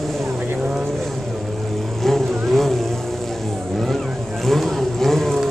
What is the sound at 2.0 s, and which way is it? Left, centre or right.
Vehicle, centre.